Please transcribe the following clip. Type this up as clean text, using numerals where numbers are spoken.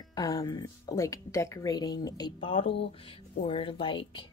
Like decorating a bottle or like